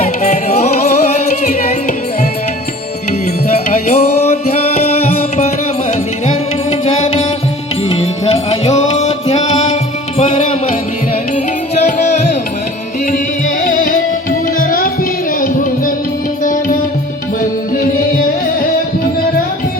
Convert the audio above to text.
करो चिरंतन. तीर्थ अयोध्या परम निरंजन, तीर्थ अयोध्या परम निरंजन, मंदिरिये पुनरपि रघुनंदन, मंदिरिये पुनरपि.